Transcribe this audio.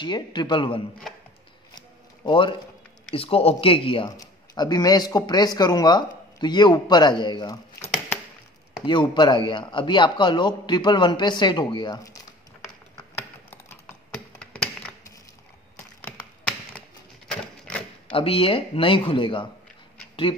ये 111 और इसको ओके किया। अभी मैं इसको प्रेस करूंगा तो ये ऊपर आ जाएगा, ये ऊपर आ गया। अभी आपका लॉक 111 पे सेट हो गया। अभी ये नहीं खुलेगा।